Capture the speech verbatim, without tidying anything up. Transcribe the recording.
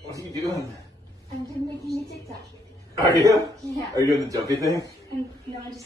What are you doing? I'm making a TikTok. Are you? Yeah. Are you doing the jumpy thing? I'm, no, I'm just.